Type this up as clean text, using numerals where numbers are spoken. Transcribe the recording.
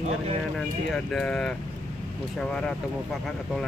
Akhirnya nanti ada musyawarah atau mufakat atau.